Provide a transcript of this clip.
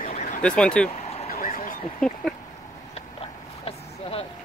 This one too. That sucks.